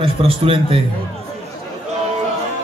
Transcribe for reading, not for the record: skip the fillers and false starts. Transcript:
Než pro studenty.